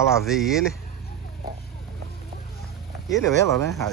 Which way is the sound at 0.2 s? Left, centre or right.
Centre.